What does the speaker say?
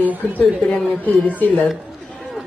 Kulturföreningen Fyrisillet.